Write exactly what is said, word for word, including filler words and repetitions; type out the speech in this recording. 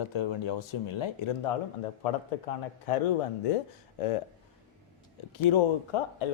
தேவை வேண்டிய அவசியம் இல்லை. இருந்தாலும் அந்த படத்துக்கான கரு வந்து ஹீரோவுக்கா.